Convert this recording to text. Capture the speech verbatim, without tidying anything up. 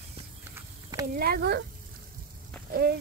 El lago es